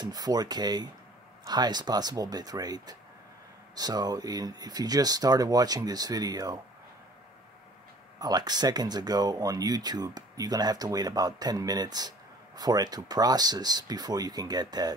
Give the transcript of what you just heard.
In 4K, highest possible bitrate. So if you just started watching this video like seconds ago on YouTube, you're gonna have to wait about 10 minutes for it to process before you can get that.